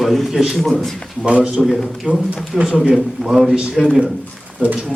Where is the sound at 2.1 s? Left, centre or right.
Right.